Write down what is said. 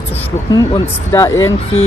Zu schlucken und wieder irgendwie.